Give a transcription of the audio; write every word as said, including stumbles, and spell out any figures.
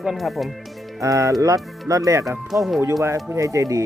ก่อนครับผมอ่าล็อตล็อตแรกอะพ่อหูอยู่ว่าผู้ใหญ่ใจดี